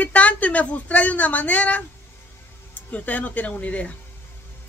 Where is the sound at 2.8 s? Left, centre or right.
Left.